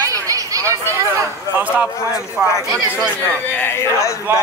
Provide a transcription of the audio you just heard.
Oh, stop playing, 5. Let the shirt up.